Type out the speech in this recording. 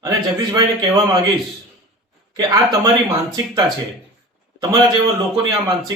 અને જગદીશભાઈને કહેવા માંગીશ કે આ તમારી માનસિકતા છે, તમારા જેવા લોકોની આ માનસિક.